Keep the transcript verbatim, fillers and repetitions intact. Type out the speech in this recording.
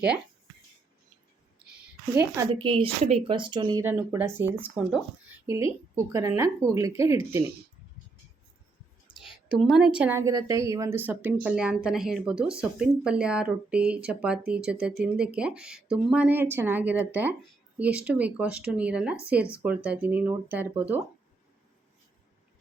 ಹಾಗೆ ಅದಕ್ಕೆ ಎಷ್ಟು ಬೇಕೋ ಅಷ್ಟು ನೀರನ್ನು ಕೂಡ ಸೇರಿಸ್ಕೊಂಡು ಇಲ್ಲಿ ಕುಕ್ಕರನ್ನು ಕೂಗಲಿಕ್ಕೆ ಇಡ್ತೀನಿ. ತುಂಬಾ ಚೆನ್ನಾಗಿರುತ್ತೆ ಈ ಒಂದು ಸೊಪ್ಪಿನ ಪಲ್ಯ ಅಂತಲೇ ಹೇಳ್ಬೋದು. ಸೊಪ್ಪಿನ ಪಲ್ಯ ರೊಟ್ಟಿ ಚಪಾತಿ ಜೊತೆ ತಿನ್ನಲಿಕ್ಕೆ ತುಂಬಾ ಚೆನ್ನಾಗಿರುತ್ತೆ. ಎಷ್ಟು ಬೇಕೋ ಅಷ್ಟು ನೀರನ್ನು ಸೇರಿಸ್ಕೊಳ್ತಾ ಇದ್ದೀನಿ, ನೋಡ್ತಾ ಇರ್ಬೋದು.